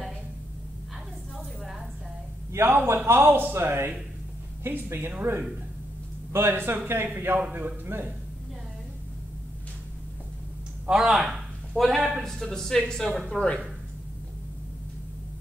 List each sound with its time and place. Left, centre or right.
2.5 s a man's voice: right
10.9 s speech: centre